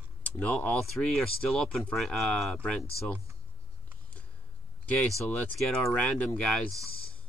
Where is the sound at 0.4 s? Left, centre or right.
Left.